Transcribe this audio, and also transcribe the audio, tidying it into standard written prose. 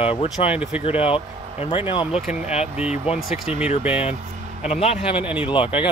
We're trying to figure it out, and right now I'm looking at the 160 meter band, and I'm not having any luck. I got